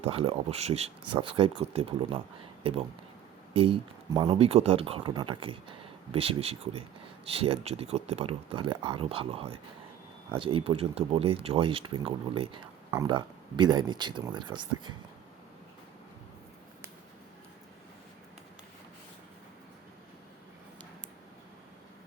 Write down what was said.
তাহলে অবশ্যই সাবস্ক্রাইব করতে ভুলো না এবং এই মানবিকতার ঘটনাটাকে বেশি বেশি করে শেয়ার যদি করতে পারো তাহলে আরও ভালো হয়। আজ এই পর্যন্ত বলে জয় ইস্টবেঙ্গল বলে আমরা বিদায় নিচ্ছি তোমাদের কাছ থেকে।